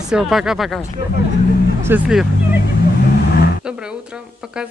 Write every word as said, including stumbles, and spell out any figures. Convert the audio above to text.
Все, пока-пока. Счастливо. Доброе утро. Пока.